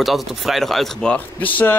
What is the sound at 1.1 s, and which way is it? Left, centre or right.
Speech, left.